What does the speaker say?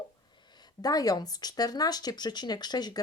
dając 14,6 g.